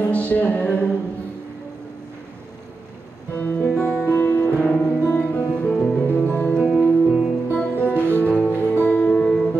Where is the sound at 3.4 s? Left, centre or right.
Left.